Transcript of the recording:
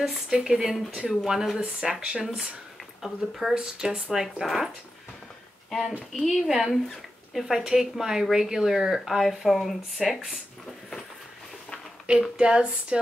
Just stick it into one of the sections of the purse just like that. And even if I take my regular iPhone 6, it does still